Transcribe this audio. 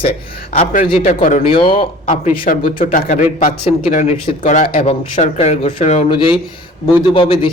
আপনার যেটা করণীয়, আপনি সর্বোচ্চ টাকা রেট পাচ্ছেন কিনা নিশ্চিত করা এবং সরকারের ঘোষণা অনুযায়ী বৈধভাবে।